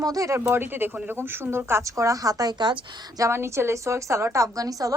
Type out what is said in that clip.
মধ্যে এটার বডিতে দেখুন এরকম সুন্দর কাজ করা, হাতায় কাজ, জামার নিচে লেস ওয়ার্ক, সালোয়ারটা আফগানি সালোয়ার।